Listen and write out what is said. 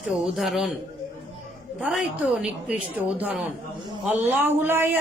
উদাহরণ, তারাই তো নিকৃষ্ট উদাহরণ। আল্লাহু।